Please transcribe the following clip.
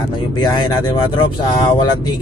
Ano yung biyahe natin mga trops, walang tigil.